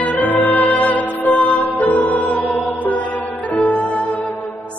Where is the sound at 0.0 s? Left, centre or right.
Left.